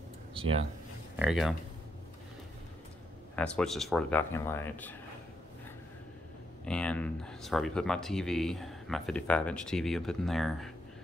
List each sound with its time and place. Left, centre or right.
0.3 s speech: centre
1.2 s speech: centre
3.3 s speech: centre
6.6 s speech: centre